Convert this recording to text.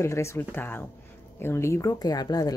El resultado. Es un libro que habla de